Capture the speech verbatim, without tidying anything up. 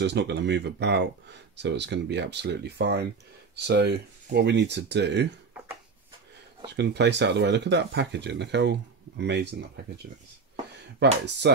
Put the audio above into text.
So it's not gonna move about, so it's gonna be absolutely fine. So what we need to do, just gonna place that out of the way. Look at that packaging, look how amazing that packaging is. Right, so.